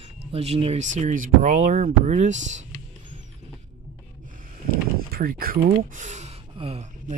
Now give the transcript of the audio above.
Legendary Series Brawler, Brutus. Pretty cool. They